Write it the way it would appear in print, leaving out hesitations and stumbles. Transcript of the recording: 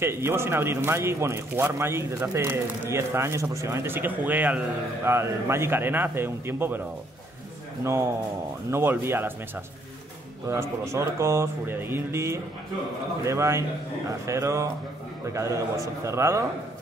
Llevo sin abrir Magic, bueno, y jugar Magic desde hace 10 años aproximadamente. Sí que jugué al Magic Arena hace un tiempo, pero no volví a las mesas. Todas por los orcos, Furia de Gimli, Levine, Ajero, Recadero de Bolso Cerrado.